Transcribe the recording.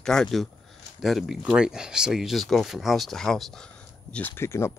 I do, that'd be great. So you just go from house to house, just picking up